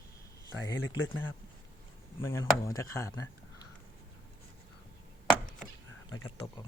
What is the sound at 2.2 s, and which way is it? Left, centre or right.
Speech, centre.